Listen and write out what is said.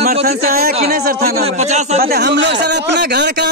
समर्थन से आया कि नहीं सर थाना में? 50 हम लोग सर अपना घर का।